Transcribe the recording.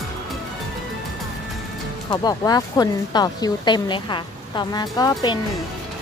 ขอบอกว่าคนต่อคิวเต็มเลยค่ะ ต่อมาก็เป็น